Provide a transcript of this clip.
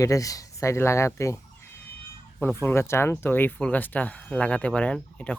গেটের সাইডে লাগাতে কোনো ফুল গাছ চান তো এই ফুল গাছটা লাগাতে পারেন। এটা।